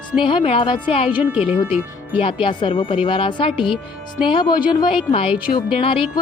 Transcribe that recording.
स्नेह मेळाव्याचे आयोजन केले होते. यात या सर्व परिवारासाठी स्नेहभोजन व एक मायेची ऊब देणारी एक.